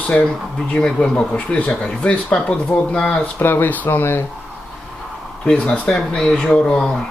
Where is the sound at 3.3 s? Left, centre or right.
Left.